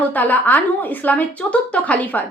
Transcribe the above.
তাআলা আনহু ইসলামের চতুর্থ খালিফা।